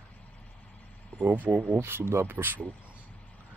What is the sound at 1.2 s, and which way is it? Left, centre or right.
Speech, right.